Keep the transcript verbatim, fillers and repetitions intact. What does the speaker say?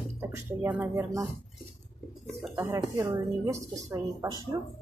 Так что я, наверное, сфотографирую невестке своей, пошлю.